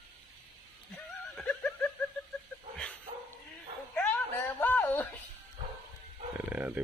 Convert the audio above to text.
Con cá đẹp quá. Đây là ating.